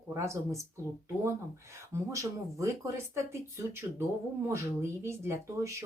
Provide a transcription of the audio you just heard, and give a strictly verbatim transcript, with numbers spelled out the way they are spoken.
Разом із Плутоном можемо використати цю чудову можливість для того, щоб